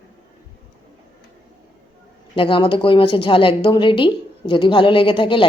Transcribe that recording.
দেখো আমাদের কই মাছের ঝাল একদম রেডি। যদি ভালো লেগে থাকে।